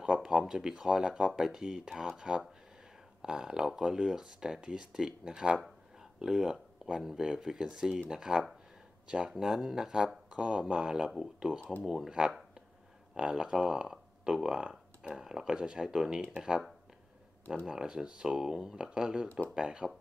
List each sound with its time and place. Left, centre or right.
0.0 s speech: centre
17.6 s speech: centre